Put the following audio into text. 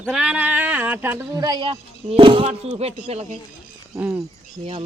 నానా అటు చూడయ్యా, నీ అలవాటు చూపెట్టు పిల్లకి. నీ.